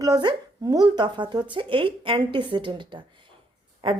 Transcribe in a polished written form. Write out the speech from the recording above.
ক্লজের মূল তফাৎ হচ্ছে এই অ্যান্টিসিডেন্টটা।